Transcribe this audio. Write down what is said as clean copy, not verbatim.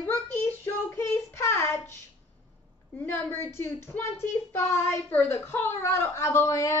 Rookie Showcase Patch, number 225 for the Colorado Avalanche.